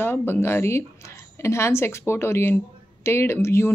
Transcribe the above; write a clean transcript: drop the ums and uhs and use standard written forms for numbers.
Bangari. Enhance export oriented